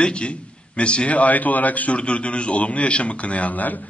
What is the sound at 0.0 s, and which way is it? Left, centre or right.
A man's voice, left.